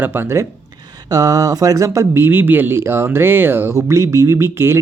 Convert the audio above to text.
ಅಂದರೆ, for example BVBಯಲ್ಲಿ, ಅಂದರೆ Hubli BVB KLE.